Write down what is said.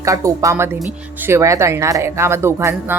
एका टोपामध्ये मी शेवया तळणार आहे का आम्हा दोघांना.